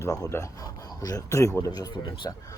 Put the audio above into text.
2 года, вже 3 года вже судимося.